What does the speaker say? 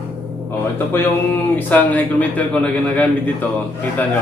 Oh, ito po yung isang hygrometer ko na ginagamit dito. Kita nyo.